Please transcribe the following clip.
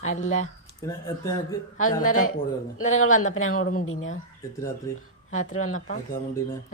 അല്ല. പിന്നെ എത്ര? അത് ഇന്നലെ നിങ്ങൾ വന്നപ്പോ ഞങ്ങളോട് മുണ്ടീനോ? എത്ര രാത്രി? രാത്രി വന്നപ്പോ. എത്ര മുണ്ടീനെ?